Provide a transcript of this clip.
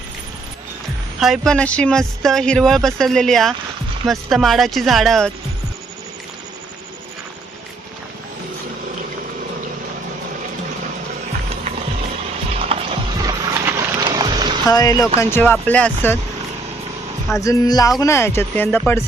हय पण अशी मस्त हिरवळ पसरलेली हा, मस्त माडाची झाडं आहेत. हय लोकांचे वापले असत, अजून लावूक नाही याच्यात यंदा.